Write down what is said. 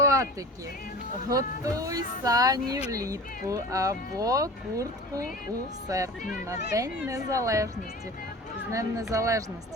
Котики, готуй сані влітку або куртку у серпні на День Незалежності. З Днем Незалежності!